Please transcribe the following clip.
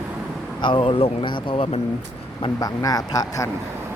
เอาลงนะครับ เพราะว่ามันบังหน้าพระท่าน